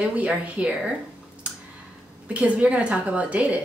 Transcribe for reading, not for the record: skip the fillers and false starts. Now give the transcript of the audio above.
We are here because we are going to talk about dating.